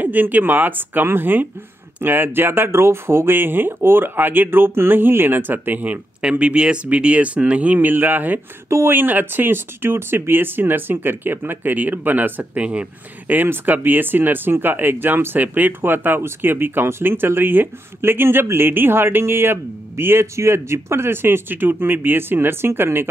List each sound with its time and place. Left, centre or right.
0.0 s speech: right
8.6 s speech: right
8.9 s speech: right